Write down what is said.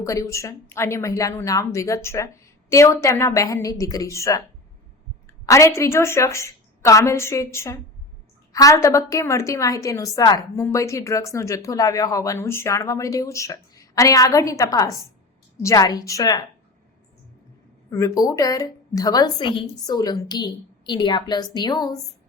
કર્યું છે. અન્ય મહિલાનું નામ વિગત છે, તેઓ તેમના બહેનની દીકરી છે અને ત્રીજો શખ્સ કામિલ શેખ છે. હાલ તબક્કે મળતી માહિતી અનુસાર મુંબઈથી ડ્રગ્સનો જથ્થો લાવ્યા હોવાનું જાણવા મળી રહ્યું છે અને આગળની તપાસ જારી છે. Reporter Dhavalsinh Solanki, India plus news.